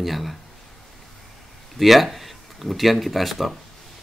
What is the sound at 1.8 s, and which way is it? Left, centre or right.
Speech, centre.